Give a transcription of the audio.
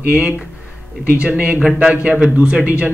एक टीचर ने 1 घंटा किया, फिर दूसरे टीचर।